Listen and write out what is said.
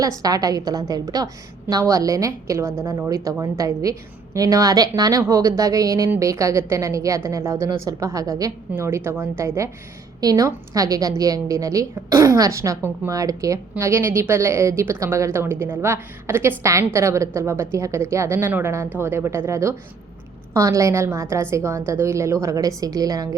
Start ಆಗಿತ್ತಲ್ಲ ಅಂತ ಹೇಳ್ಬಿಟ್ಟು ನಾವು ಅಲ್ಲೇ ಕೆಲವೊಂದನ್ನು ನೋಡಿ ತೊಗೊತಾ ಇದ್ವಿ. ಇನ್ನು ಅದೇ ನಾನು ಹೋಗಿದ್ದಾಗ ಏನೇನು ಬೇಕಾಗುತ್ತೆ ನನಗೆ ಅದನ್ನೆಲ್ಲದನ್ನು ಸ್ವಲ್ಪ ಹಾಗಾಗಿ ನೋಡಿ ತೊಗೊತಾ ಇದ್ದೆ. ಇನ್ನು ಹಾಗೆ ಗಂದಿಗೆ ಅಂಗಡಿನಲ್ಲಿ ಅರಿಶಿನ, ಕುಂಕುಮ, ಅಡಿಕೆ, ಹಾಗೆಯೇ ದೀಪದ ಕಂಬಗಳು ತೊಗೊಂಡಿದ್ದೀನಲ್ವ, ಅದಕ್ಕೆ ಸ್ಟ್ಯಾಂಡ್ ಥರ ಬರುತ್ತಲ್ವ ಬತ್ತಿ ಹಾಕೋದಕ್ಕೆ, ಅದನ್ನು ನೋಡೋಣ ಅಂತ ಹೋದೆ. ಬಟ್ ಆದರೆ ಅದು ಆನ್ಲೈನಲ್ಲಿ ಮಾತ್ರ ಸಿಗೋ ಅಂಥದ್ದು, ಇಲ್ಲೆಲ್ಲೂ ಹೊರಗಡೆ ಸಿಗಲಿಲ್ಲ ನನಗೆ.